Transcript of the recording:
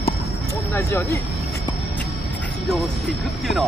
同じように移動していくっていうのを。